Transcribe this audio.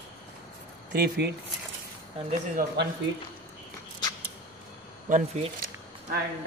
3 feet, and this is of 1 feet, 1 feet. And